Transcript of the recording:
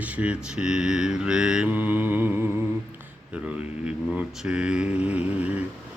এসেছিলেম রইনু চেয়ে।